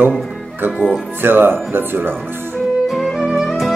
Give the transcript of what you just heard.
Ром како цела националност.